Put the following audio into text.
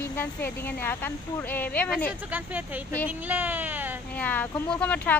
Kan fe ding a nih a, kan phur em em a nih. Vawisun chu kan fe thei ta ding le. Ya, khawmuol khawm a ṭha,